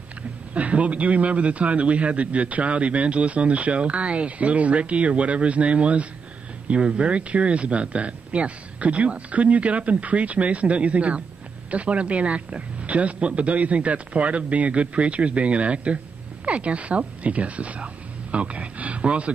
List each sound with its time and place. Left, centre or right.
0.6 s a man's voice: right